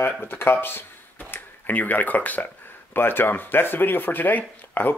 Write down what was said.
With the cups, and you've got a cook set. But that's the video for today. I hope